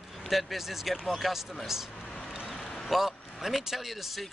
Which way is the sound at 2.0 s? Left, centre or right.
Centre.